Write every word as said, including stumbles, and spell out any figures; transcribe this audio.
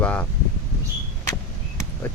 বাপ।